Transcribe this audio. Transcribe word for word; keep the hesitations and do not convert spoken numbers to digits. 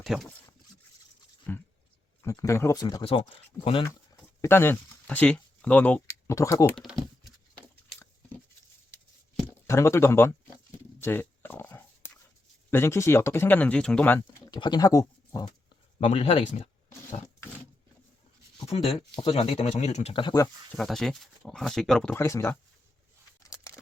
같아요. 음, 굉장히 헐겁습니다. 그래서 이거는 일단은 다시 넣어 놓도록 하고 다른 것들도 한번 이제 어, 레진 키트이 어떻게 생겼는지 정도만 확인하고 어, 마무리를 해야 되겠습니다. 자, 부품들 없어지면 안 되기 때문에 정리를 좀 잠깐 하고요. 제가 다시 어, 하나씩 열어보도록 하겠습니다.